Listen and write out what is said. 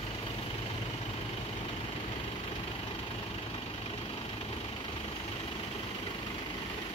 (no speech)